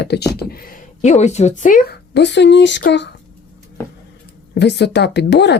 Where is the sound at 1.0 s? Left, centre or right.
Left.